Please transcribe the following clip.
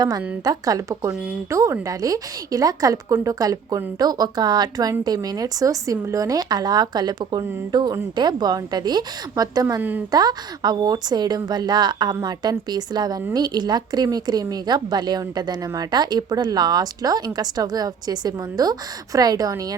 అంతా కలుపుకుంటూ ఉండాలి. ఇలా కలుపుకుంటూ కలుపుకుంటూ ఒక 20 మినిట్స్ సిమ్లోనే అలా కలుపుకుంటూ ఉంటే బాగుంటుంది. మొత్తం అంతా ఆ ఓట్స్ వేయడం వల్ల ఆ మటన్ పీసులు అవన్నీ ఇలా క్రీమీ క్రీమీగా భలే ఉంటుంది అన్నమాట. ఇప్పుడు లాస్ట్లో ఇంకా స్టవ్ ఆఫ్ చేసే ముందు ఫ్రైడ్ ఆనియన్.